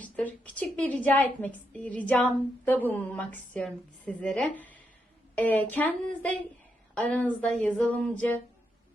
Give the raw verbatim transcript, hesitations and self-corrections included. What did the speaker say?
Küçük bir rica etmek, ricamda bulunmak istiyorum sizlere. Ee, kendinizde aranızda yazılımcı.